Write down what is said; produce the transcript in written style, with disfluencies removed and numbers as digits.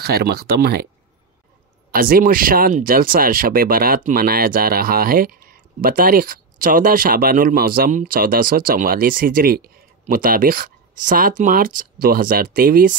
खैर मकदम है। अज़ीमुश्शान जलसा शब बारात मनाया जा रहा है। बतारीख 14 शाबानुल मुअज़्ज़म 1444 हिजरी मुताबिक 7 मार्च 2023।